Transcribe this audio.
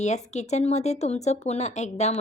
Yes किचनमध्ये तुमचं पुन्हा एकदा.